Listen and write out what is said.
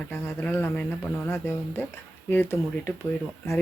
மாட்டாங்க. அதனால் நம்ம என்ன பண்ணுவோம்னா அதை வந்து இழுத்து மூடிட்டு போயிடுவோம். நிறைய.